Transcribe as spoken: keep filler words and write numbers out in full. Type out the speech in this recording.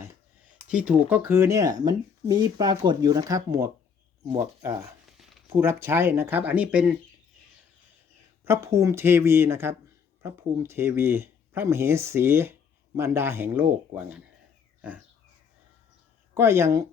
ที่ถูกก็คือเนี่ยมันมีปรากฏอยู่นะครับ หมวกหมวก ผู้รับใช้นะครับ อันนี้เป็น พระภูมิเทวีนะครับ พระภูมิเทวี พระมเหสีมารดาแห่งโลกว่างั้น ก็ยัง